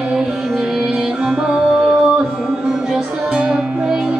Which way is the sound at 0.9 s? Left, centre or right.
Right.